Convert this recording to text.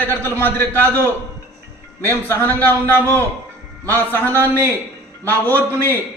కార్యకర్తల మాదిరి కాదు, మేము సహనంగా ఉన్నాము. మా సహనాన్ని, మా ఓర్పుని.